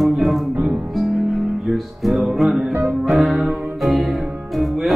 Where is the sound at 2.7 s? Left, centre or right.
Right.